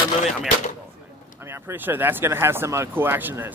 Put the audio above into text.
Movie. I mean, I'm pretty sure that's gonna have some cool action.